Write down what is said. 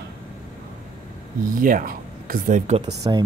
Yeah, because they've got the same